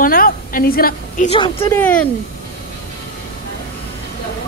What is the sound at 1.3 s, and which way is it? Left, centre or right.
Speech, centre.